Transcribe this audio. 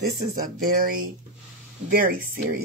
This is a very, very serious.